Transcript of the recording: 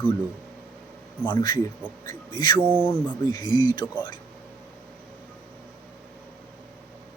গুলো মানুষের পক্ষে ভীষণভাবে হিতকর।